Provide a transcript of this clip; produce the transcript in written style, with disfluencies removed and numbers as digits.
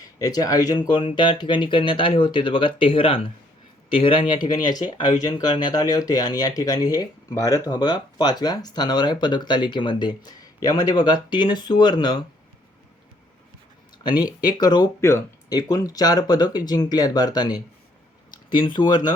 याचे आयोजन कोणत्या ठिकाणी करण्यात आले होते? तर बघा, तेहरान. तेहरान या ठिकाणी याचे आयोजन करण्यात आले होते आणि या ठिकाणी हे भारत हा बघा पाचव्या स्थानावर आहे पदक तालिकेमध्ये. यामध्ये बघा, तीन सुवर्ण आणि एक रौप्य, एकूण चार पदक जिंकले आहेत भारताने. तीन सुवर्ण.